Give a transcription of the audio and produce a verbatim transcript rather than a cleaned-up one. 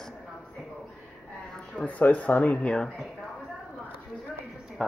It's so sunny here.